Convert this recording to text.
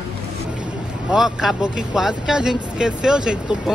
Ó, acabou que quase que a gente esqueceu, gente, do pão.